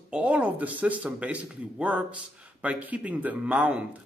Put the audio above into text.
All of the system basically works by keeping the amount